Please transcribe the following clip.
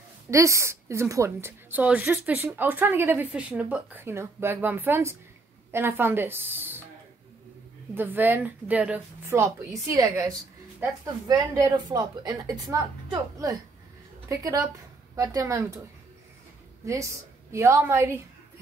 This is important. So I was just fishing. I was trying to get every fish in the book, you know, brag about my friends. And I found this. The Vendetta Floppa. You see that, guys? That's the Vendetta Floppa. And it's not joke. Look. Pick it up right there in my inventory. This, the almighty.